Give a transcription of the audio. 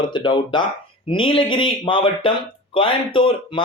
Doubt தான். நீலகிரி மாவட்டம், கோயம்புத்தூர்.